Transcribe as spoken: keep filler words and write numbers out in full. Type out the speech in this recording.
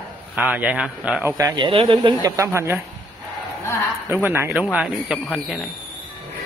À vậy hả? Rồi ok, vậy đứng đứng đứng chụp tấm hình coi. Đứng bên này, đúng rồi, đứng chụp hình cái này.